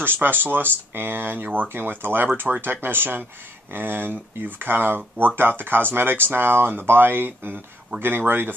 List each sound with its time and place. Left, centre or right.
0.0 s speech: right